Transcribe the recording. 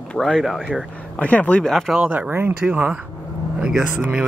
Bright out here. I can't believe it after all that rain too, huh? I guess maybe.